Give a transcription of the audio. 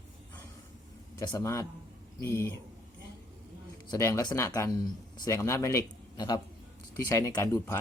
จะสามารถมี แสดงลักษณะการแสดงอำนาจแม่เหล็กนะครับ ที่ใช้ในการดูดพระ